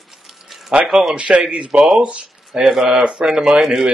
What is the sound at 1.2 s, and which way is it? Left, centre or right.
Speech, right.